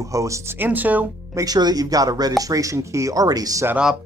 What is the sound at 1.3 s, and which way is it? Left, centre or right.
Speech, right.